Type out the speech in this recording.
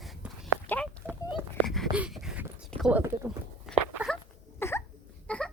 Gel. Kedi kovalıyorum.